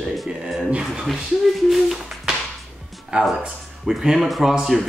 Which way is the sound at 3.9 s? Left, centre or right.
Centre.